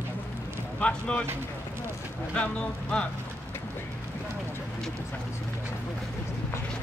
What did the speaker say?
Baczność! Za mną marsz!